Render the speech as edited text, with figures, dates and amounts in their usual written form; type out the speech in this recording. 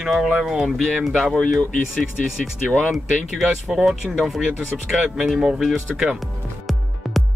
Oil level on BMW E60 E61. Thank you guys for watching. Don't forget to subscribe, many more videos to come.